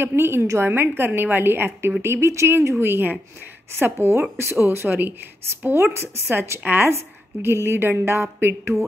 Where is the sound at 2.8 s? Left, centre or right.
Right.